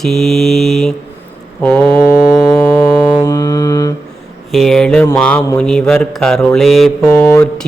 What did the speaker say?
ஓம் ஏழு மாமுனிவர் கருளே போற்றி.